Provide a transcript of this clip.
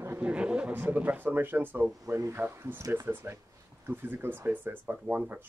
It is an invertible transformation. So when we have two spaces, like two physical spaces, but one